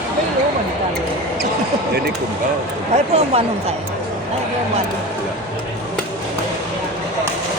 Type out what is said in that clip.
ไม่รู้เหมือนกันเลย เดี๋ยวในกลุ่มก็ ให้เพิ่มวันสงสัยให้เพิ่มวัน เหรอ